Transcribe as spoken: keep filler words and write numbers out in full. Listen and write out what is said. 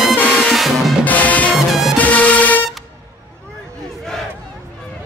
(no speech)